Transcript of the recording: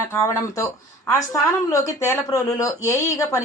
కావడంతో ఆ స్థానంలోకి తేలప్రోలులో ఏఈగా పని.